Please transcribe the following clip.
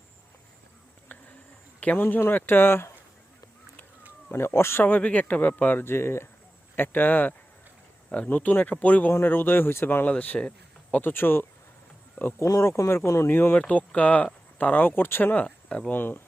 কেমন যেন একটা মানে অস্বাভাবিক একটা ব্যাপার যে একটা নতুন একটা পরিবহনের উদয় হয়েছে বাংলাদেশে, অথচ কোনো রকমের কোনো নিয়মের তোয়াক্কা তারাও করছে না এবং।